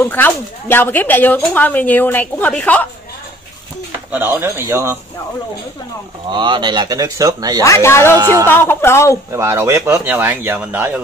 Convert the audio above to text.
Không, giờ mà kiếm gà vườn cũng hơi nhiều này cũng hơi bị khó. Có đổ nước này vô không? Đổ luôn, nước nó ngon. Đây là cái nước súp nãy giờ. Quá trời luôn, siêu to khổng lồ. Mấy bà đầu bếp ướp nha bạn, giờ mình để vô.